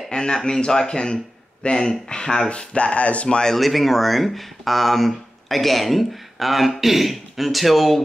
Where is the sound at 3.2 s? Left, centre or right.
Centre.